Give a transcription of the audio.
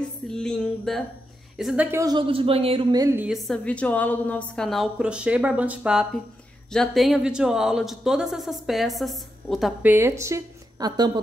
Linda. Esse daqui é o jogo de banheiro Melissa, videoaula do nosso canal Crochê Barbante Papi. Já tem a videoaula de todas essas peças, o tapete, a tampa.